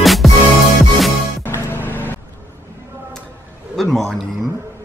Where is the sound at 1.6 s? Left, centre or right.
Left.